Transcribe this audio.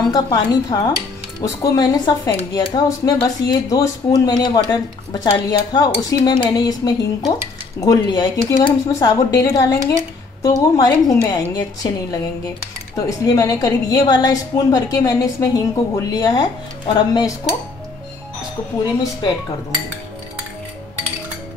आम का पानी था उसको मैंने सब फेंक दिया था, उसमें बस ये 2 स्पून मैंने वाटर बचा लिया था, उसी में मैंने इसमें हींग को घोल लिया है, क्योंकि अगर हम इसमें साबुत डेले डालेंगे तो वो हमारे मुंह में आएंगे, अच्छे नहीं लगेंगे। तो इसलिए मैंने करीब ये वाला स्पून भर के मैंने इसमें हींग को घोल लिया है। और अब मैं इसको पूरे में स्प्रेड कर दूँगी।